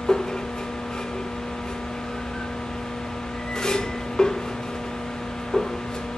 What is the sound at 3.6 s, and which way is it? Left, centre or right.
Music, left.